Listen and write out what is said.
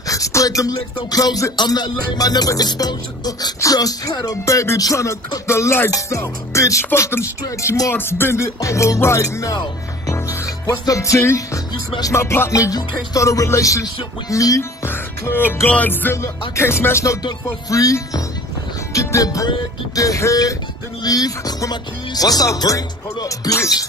Spread them legs, don't close it. I'm not lame, I never expose you. Just had a baby tryna cut the lights out. Bitch, fuck them stretch marks, bend it over right now. What's up, T? You smash my partner, you can't start a relationship with me. Club Godzilla, I can't smash no duck for free. Get that bread, get that head, then leave with my keys. What's up, Bree? Hold up, bitch.